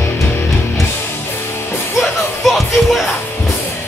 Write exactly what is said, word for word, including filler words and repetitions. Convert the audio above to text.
Where the fuck you at?